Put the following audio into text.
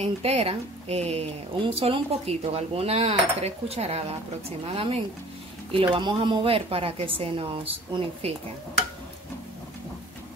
Entera, solo un poquito, algunas 3 cucharadas aproximadamente, y lo vamos a mover para que se nos unifique.